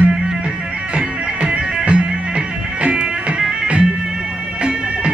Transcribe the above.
(no speech)